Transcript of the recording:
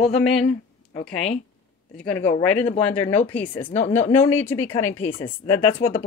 Of them in, okay? You're going to go right in the blender, no pieces. No need to be cutting pieces. That's what the